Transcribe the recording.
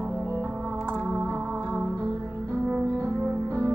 (no speech)